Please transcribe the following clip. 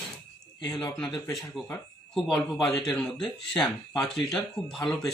এই হলো আপনাদের প্রেশার কুকার, খুব অল্প বাজেটের মধ্যে শ্যাম 5 লিটার, খুব ভালো।